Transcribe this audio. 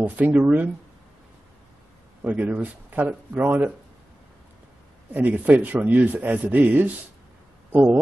Finger room. What you could do is cut it, grind it, and you could feed it through and use it as it is, or